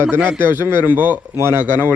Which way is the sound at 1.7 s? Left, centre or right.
Right.